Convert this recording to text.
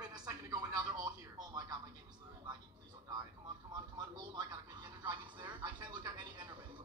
A second ago, and now they're all here. Oh my god, my game is literally lagging. Please don't die. Come on, come on, come on. Oh my god, okay, the Ender Dragon's there. I can't look at any Enderman.